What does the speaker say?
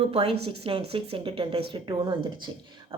2.696 into 10 raise to 2ன்னு வந்துடுச்சு.